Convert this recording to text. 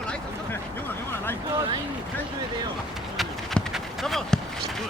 영훈아, 라인. 라인 잘 줘야 돼요. 잡아.